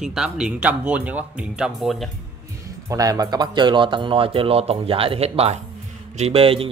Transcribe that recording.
98 điện 100V nha các bác, điện 100V nha. Con này mà các bác chơi loa tăng noi, chơi loa toàn giải thì hết bài. RB nhưng.